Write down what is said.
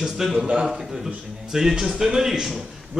Частина Додатки до рішення. Це є частина рішення.